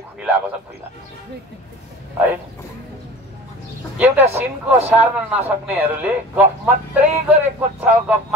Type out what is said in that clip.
खुइलाएको छ, खुइला है। एउटा सिनको सार्न नसक्नेहरूले गफ मात्रै गरेको छ, गफ।